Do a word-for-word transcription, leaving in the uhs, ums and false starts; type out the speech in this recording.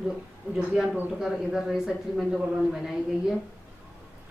झुग्गियाँ टूटकर इधर resettlement colony बनाई गई है।